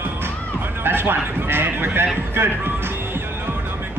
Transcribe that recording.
Last one. And we're back. Good.